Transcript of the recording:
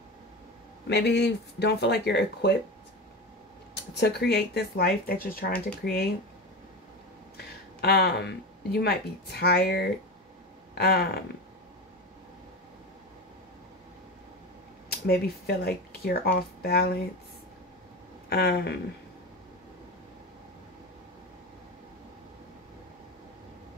Maybe you don't feel like you're equipped to create this life that you're trying to create. You might be tired. Maybe feel like you're off balance.